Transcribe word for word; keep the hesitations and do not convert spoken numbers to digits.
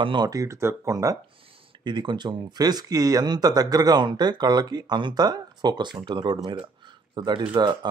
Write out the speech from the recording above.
కన్ను అటు ఇటు తిరగకుండా ఇది కొంచెం ఫేస్కి ఎంత దగ్గరగా ఉంటే కళ్ళకి అంత ఫోకస్ ఉంటుంది రోడ్డు మీద. So that is the.